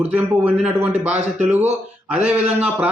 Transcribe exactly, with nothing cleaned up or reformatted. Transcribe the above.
గుర్తింపు పొందినటువంటి భాష తెలుగు. అదేవిధంగా.